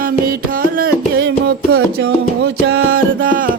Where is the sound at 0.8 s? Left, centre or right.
Right.